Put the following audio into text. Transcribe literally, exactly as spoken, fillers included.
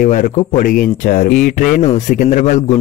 వరకు పొడిగించారు. ఈ ట్రైన్ సికింద్రాబాద్.